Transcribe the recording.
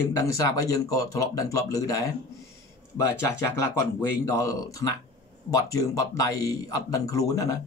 យើងដឹងស្រាប់ហើយ យើងក៏ធ្លាប់ដឹងធ្លាប់ឮដែរ។ បាទ ចាស់ចាស់ខ្លះគាត់វែងដល់ថ្នាក់បត់ជើងបត់ដៃអត់ដឹងខ្លួនណា។